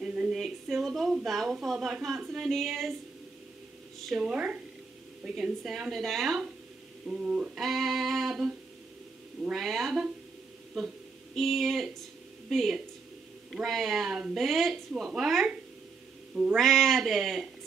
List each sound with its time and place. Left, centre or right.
0.0 s a sound: centre
0.3 s a woman's voice: centre
2.5 s music: centre
4.2 s a sound: centre
5.4 s music: centre
7.1 s a sound: centre
7.5 s music: centre
12.4 s speech: centre
13.6 s music: centre
16.5 s music: centre